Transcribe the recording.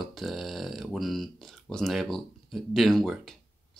But wasn't able, it didn't work.